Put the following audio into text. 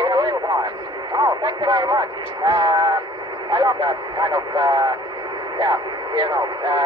Real time. Oh, thank you very much. I love that kind of, yeah, you know.